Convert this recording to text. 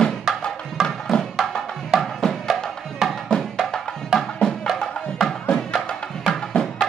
(no speech)